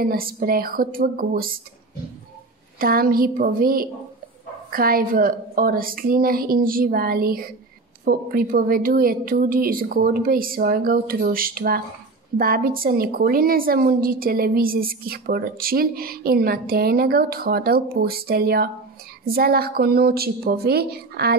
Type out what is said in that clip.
Na sprehod v gozd. Tam ji pove kaj o rastlinah in živalih. Pripoveduje tudi zgodbe iz svojega otroštva. Babica nikoli ne zamudi televizijskih poročil in Matejinega odhoda v posteljo. Za lahko noč ji pove, ali.